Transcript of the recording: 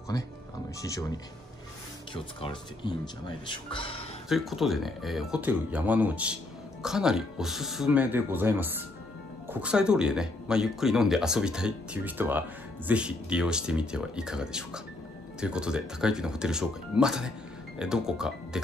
かね、非常に気を使われてていいんじゃないでしょうか。ということでね、ホテル山之内、かなりおすすめでございます。国際通りでね、ゆっくり飲んで遊びたいっていう人は、ぜひ利用してみてはいかがでしょうか。ということで、高雪のホテル紹介、またね、どこか出